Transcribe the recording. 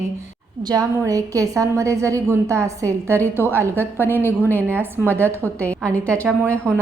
ज्यामुळे केसांमध्ये जरी गुंता असेल तरी तो अलगदपणे निघून येण्यास मदत होते आणि त्याच्यामुळे होणार.